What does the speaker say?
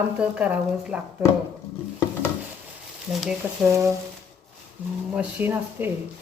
तर करावंच लागतं. म्हणजे कसं, मशीन असते.